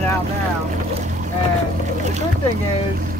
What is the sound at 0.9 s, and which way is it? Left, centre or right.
Boat, right.